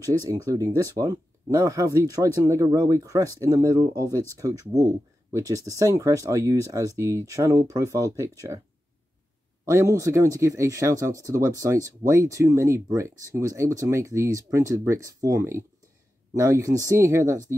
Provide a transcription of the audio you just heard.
Including this one, now have the Triton LEGO Railway crest in the middle of its coach wall, which is the same crest I use as the channel profile picture. I am also going to give a shout out to the website Way Too Many Bricks, who was able to make these printed bricks for me. Now you can see here that the